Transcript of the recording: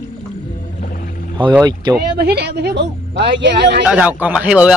Thôi ôi chuột. Sao còn mặt thấy bự.